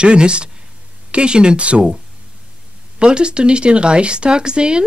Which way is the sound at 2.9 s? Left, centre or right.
Right.